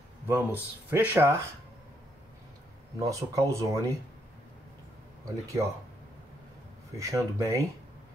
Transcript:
Vamos fechar nosso calzone. Olha aqui, ó. Fechando bem.